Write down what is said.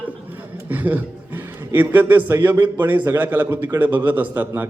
इतकं ते संयमितपणे सगळ्या कलाकृतीकडे बघत असतात ना.